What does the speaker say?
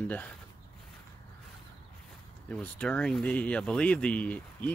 It was during the, I believe, the